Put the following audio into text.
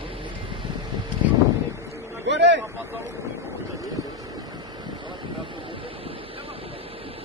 Gore!